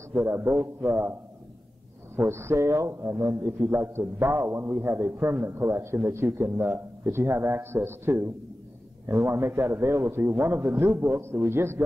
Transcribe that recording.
That are both for sale, and then if you'd like to borrow one, we have a permanent collection that you have access to, and we want to make that available to you. One of the new books that we just got.